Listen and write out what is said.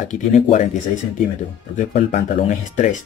Aquí tiene 46 centímetros, porque el pantalón es stretch.